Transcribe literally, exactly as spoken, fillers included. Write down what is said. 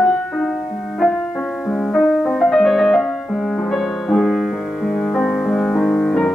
(no speech)